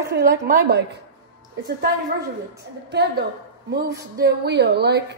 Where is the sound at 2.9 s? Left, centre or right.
Right.